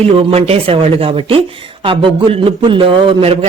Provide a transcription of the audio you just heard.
మంటేసేవాళ్ళు కాబట్టి ఆ బొగ్గులు నిప్పుల్లో మిరపకాయ.